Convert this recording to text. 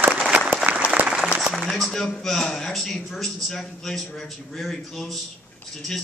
So next up, actually first and second place were actually very close. Statistically.